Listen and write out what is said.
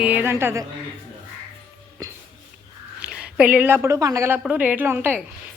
ఏదంటే అదే. పెళ్ళిళ్ళప్పుడు పండగలప్పుడు రేట్లు ఉంటాయి.